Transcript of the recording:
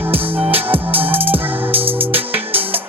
(no speech)